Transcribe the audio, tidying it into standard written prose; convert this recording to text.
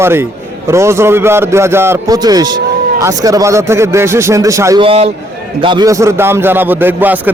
রোজ রবিবার 2025। আজকের বাজার থেকে দেশি সিন্ধি সাইওয়াল গাভী বাছুরের দাম জানাবো, দেখবো আজকের।